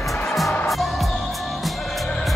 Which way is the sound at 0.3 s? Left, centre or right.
Centre.